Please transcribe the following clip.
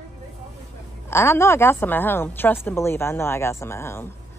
I know I got some at home. Trust and believe, I know I got some at home.